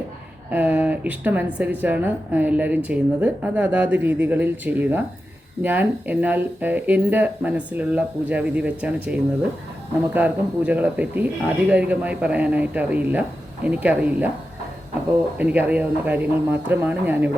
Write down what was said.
ഇഷ്ടമനുസരിച്ചാണ് എല്ലാവരും ചെയ്യുന്നത്. അത് അതാത് രീതികളിൽ ചെയ്യുക. ഞാൻ എന്നാൽ എന്റെ മനസ്സിലുള്ള പൂജാവിധി വെച്ചാണ് ചെയ്യുന്നത്. നമുക്കാർക്കും പൂജകളെപ്പറ്റി ആധികാരികമായി പറയാനായിട്ട് അറിയില്ല, എനിക്കറിയില്ല. അപ്പോൾ എനിക്കറിയാവുന്ന കാര്യങ്ങൾ മാത്രമാണ് ഞാനിവിടെ.